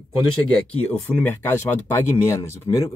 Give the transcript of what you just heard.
Quando eu cheguei aqui, eu fui no mercado chamado Pague Menos. O primeiro